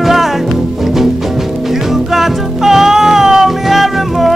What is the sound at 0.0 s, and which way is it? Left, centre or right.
Music, centre.